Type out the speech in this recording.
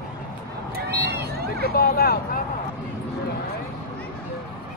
Pick the ball out. Come on. All right.